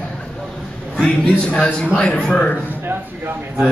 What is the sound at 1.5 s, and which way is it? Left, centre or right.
Speech, left.